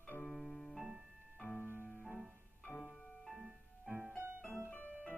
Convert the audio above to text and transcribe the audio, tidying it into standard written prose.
(no speech)